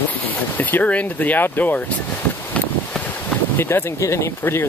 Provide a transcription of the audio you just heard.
If you're into the outdoors, it doesn't get any prettier.